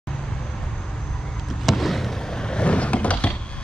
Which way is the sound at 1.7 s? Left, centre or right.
Centre.